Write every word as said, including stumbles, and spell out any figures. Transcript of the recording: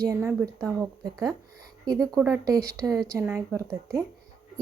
ಬಿಡ್ತಾ ಹೋಗ್ಬೇಕು. ಇದು ಕೂಡ ಟೇಸ್ಟ್ ಚೆನ್ನಾಗಿ ಬರ್ತೈತಿ.